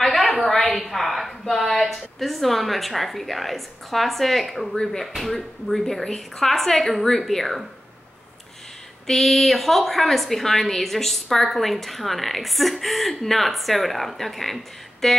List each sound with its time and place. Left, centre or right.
0.0 s a sound: centre
0.4 s a woman's voice: centre
9.0 s a woman's voice: centre